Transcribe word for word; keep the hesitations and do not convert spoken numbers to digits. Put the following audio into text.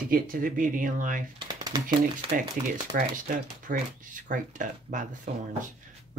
To get to the beauty in life, you can expect to get scratched up, pricked, scraped up by the thorns.